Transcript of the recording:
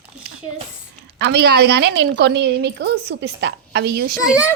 అవి కాదు కానీ నేను కొన్ని మీకు చూపిస్తా, అవి చూసి.